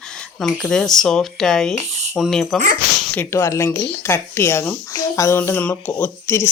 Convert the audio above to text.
നമുക്കിത് സോഫ്റ്റായി ഉണ്ണിയപ്പം കിട്ടും, അല്ലെങ്കിൽ കട്ടിയാകും. അതുകൊണ്ട് നമ്മൾ ഒത്തിരി.